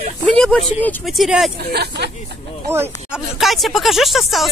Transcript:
Мне больше нечего терять. Ой, Катя, покажи, что стало.